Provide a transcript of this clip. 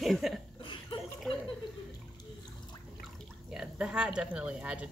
That's good. Yeah, the hat definitely agitates.